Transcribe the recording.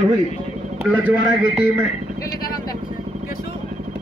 हुई लजवाड़ा की टीम।